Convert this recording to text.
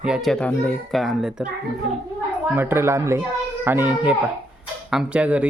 याच्यात आणले, काय आणले तर मटेरियल आणले. आणि हे पहा, आमच्या घरी.